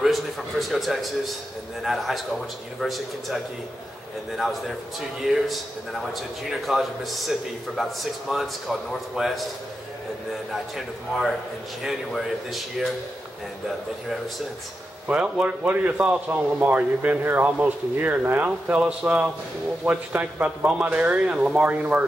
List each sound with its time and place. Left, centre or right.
0.0 s a man's voice: centre
4.4 s a man's voice: centre
11.8 s a man's voice: centre
15.0 s speech: centre
17.2 s speech: right